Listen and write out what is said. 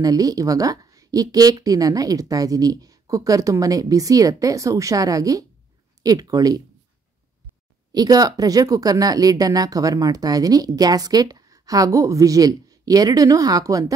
ನಲ್ಲಿ ಇವಾಗ ಈ ಕೇಕ್ ಟೀನನ್ನು ಇಡ್ತಾ ಇದ್ದೀನಿ. ಕುಕ್ಕರ್ ತುಂಬಾ ಬಿಸಿ ಇರುತ್ತೆ, ಸೊ ಹುಷಾರಾಗಿ ಇಟ್ಕೊಳ್ಳಿ. ಈಗ ಪ್ರೆಷರ್ ಕುಕ್ಕರ್ನ ಲಿಡ್ಡನ್ನು ಕವರ್ ಮಾಡ್ತಾ ಇದ್ದೀನಿ. ಗ್ಯಾಸ್ಕೆಟ್ ಹಾಗೂ ವಿಜಿಲ್ ಎರಡನ್ನೂ ಹಾಕುವಂಥ